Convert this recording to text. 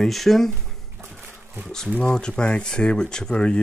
I've got some larger bags here which are very